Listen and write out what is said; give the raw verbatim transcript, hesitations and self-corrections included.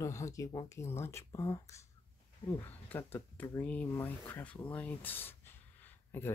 The Huggy Wuggy lunchbox. Ooh, got the three Minecraft lights. I got.